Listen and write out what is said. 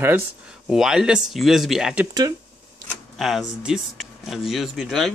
Hz wireless USB adapter as this as USB drive.